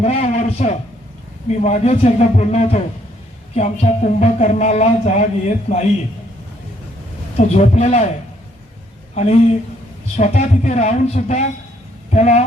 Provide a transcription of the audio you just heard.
15 वर्ष मी मागेच एकदा बोललो होतो की आमच्या कुंभकर्णाला जाग येत नाही, तो झोपलेला आहे आणि स्वतः तिथे राहून सुद्धा त्याला.